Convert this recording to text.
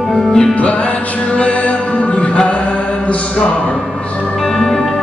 You bite your lip and you hide the scars.